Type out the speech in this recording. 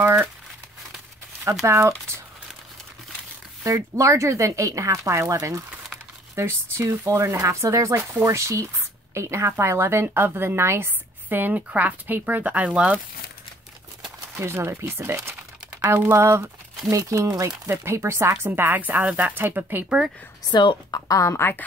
Are about, they're larger than 8.5 by 11. There's two folded in half. So there's like 4 sheets, 8.5 by 11 of the nice thin craft paper that I love. Here's another piece of it. I love making like the paper sacks and bags out of that type of paper. So I